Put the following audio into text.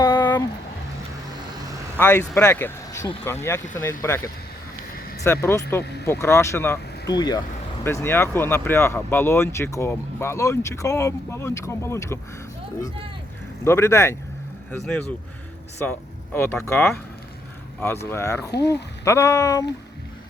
Ice bracket. Шутка, ніякий це не ice bracket. Це просто покрашена туя. Без ніякого напряга. Балончиком, балончиком, балончиком, балончиком. Добрий день. Знизу отака. А зверху. Та-дам!